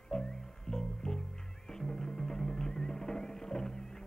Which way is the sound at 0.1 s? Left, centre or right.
Centre.